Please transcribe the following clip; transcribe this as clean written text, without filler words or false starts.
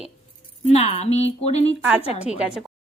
না, আমি করে নিচ্ছি। আচ্ছা, ঠিক আছে।